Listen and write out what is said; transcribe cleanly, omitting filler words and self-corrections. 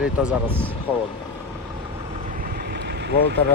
То зараз холодно. Волтер.